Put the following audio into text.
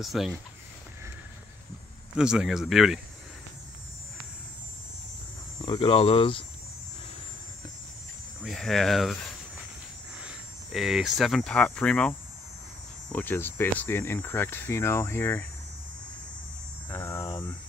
This thing is a beauty. Look at all those. We have a 7-pot Primo, which is basically an incorrect pheno here.